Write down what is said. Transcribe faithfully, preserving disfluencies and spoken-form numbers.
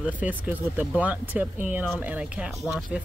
The Fiskars with the blunt tip end on and a cat one fifty.